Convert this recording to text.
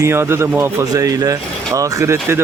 Dünyada da muhafaza eyle, ahirette de.